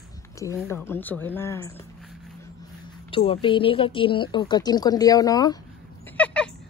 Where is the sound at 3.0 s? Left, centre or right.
Centre.